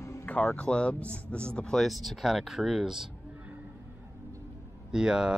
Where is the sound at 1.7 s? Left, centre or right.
Centre.